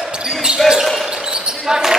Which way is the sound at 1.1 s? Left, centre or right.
Right.